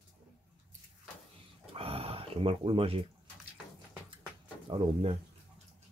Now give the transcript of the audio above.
아, 정말 꿀맛이 따로 없네.